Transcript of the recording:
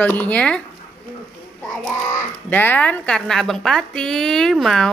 Pieroginya. Dan karena Abang Pati mau